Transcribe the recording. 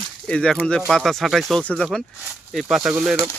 এই যে এখন যে পাতা ছাঁটাই চলছে, যখন এই পাতাগুলো এরকম।